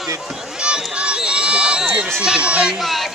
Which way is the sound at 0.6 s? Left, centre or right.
Right.